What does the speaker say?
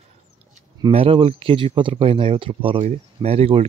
ಮ್ಯಾರೋಬಲ್ KG 20 ರೂಪಾಯಿಂದ 50 ರೂಪಾಯಿ ಹೋಗಿದೆ. ಮ್ಯಾರಿಗೋಲ್ಡ್.